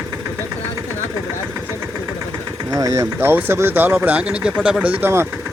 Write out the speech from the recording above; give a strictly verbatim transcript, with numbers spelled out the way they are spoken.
Tractor આ રીતે નાખવું પડે, આ રીતે સેટ કરવું પડે. હા, એમ તો આવશે બધું. તો હાલો આપણે હાંકી નીચે ફટાફટ. હજી તો આમાં.